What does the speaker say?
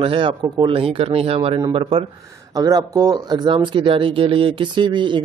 है, आपको कॉल नहीं करनी है हमारे नंबर पर। अगर आपको एग्ज़ाम्स की तैयारी के लिए किसी भी